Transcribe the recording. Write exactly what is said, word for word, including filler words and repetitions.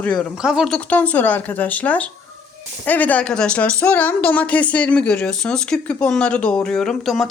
Kavurduktan sonra arkadaşlar. Evet arkadaşlar, sonra domateslerimi görüyorsunuz. Küp küp onları doğruyorum. Domates.